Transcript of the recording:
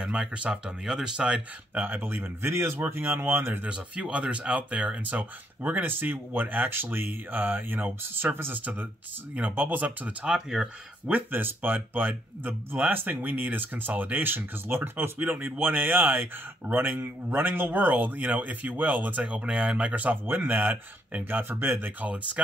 And Microsoft on the other side. I believe NVIDIA is working on one. There's a few others out there. And so we're going to see what actually, surfaces to the, bubbles up to the top here with this. But the last thing we need is consolidation, because Lord knows we don't need one AI running the world, if you will. Let's say OpenAI and Microsoft win that, and God forbid they call it